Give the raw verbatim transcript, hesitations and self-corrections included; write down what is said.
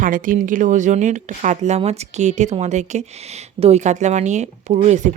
সাড়ে তিন কিলো ওজনের একটা কাতলা মাছ কেটে তোমাদেরকে দই কাতলা বানিয়ে পুরো রেসিপি।